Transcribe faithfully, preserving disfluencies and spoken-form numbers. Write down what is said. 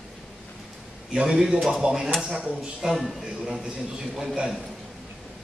Y ha vivido bajo amenaza constante durante ciento cincuenta años.